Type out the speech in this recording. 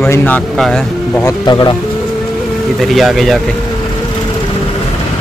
भाई नाक का है बहुत तगड़ा, इधर ही आगे जाके।